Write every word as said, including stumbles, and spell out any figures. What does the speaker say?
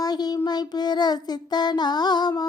மகிமை பிரசித்த நாமம்.